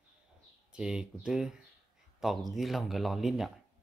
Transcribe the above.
Ces kuv twb tos kuv tus tij laug nkawd los lib yom.